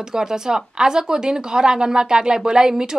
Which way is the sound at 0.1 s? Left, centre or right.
Right.